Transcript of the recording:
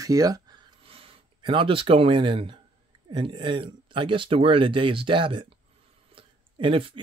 Here, and I'll just go in and I guess the word of the day is dab it. And if